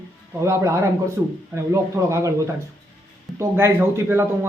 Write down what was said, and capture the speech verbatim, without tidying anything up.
તો હવે આપણે આરામ કરશું અને વ્લોગ થોડોક આગળ વધારશું. તો ગાય, સૌથી પહેલાં તો હું